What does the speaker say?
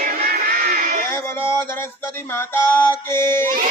జై బోలో సరస్వతి మాతా కీ.